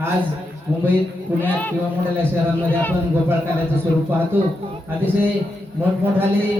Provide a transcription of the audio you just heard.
आज मुंबईत, पुण्यात किंवा मोठ्या शहरांमध्ये आपण गोपाळकाल्याचं स्वरूप पाहतो. अतिशय मोठमोठाले.